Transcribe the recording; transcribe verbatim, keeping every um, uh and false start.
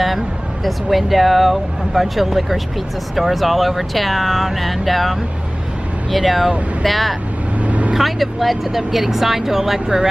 This window, a bunch of Licorice Pizza stores all over town, and um, you know, that kind of led to them getting signed to Elektra.